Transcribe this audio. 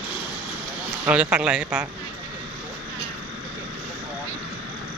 เราจะสั่งอะไรให้ป้า